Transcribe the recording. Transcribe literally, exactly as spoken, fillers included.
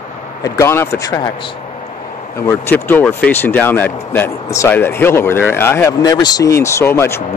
Had gone off the tracks and were tipped over facing down that, that the side of that hill over there. I have never seen so much.